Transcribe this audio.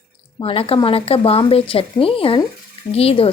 மணக்க மணக்க Bombay chutney and key dosa.